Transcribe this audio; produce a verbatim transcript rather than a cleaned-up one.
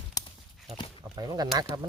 ครับเอาไปมันก็หนักครับมัน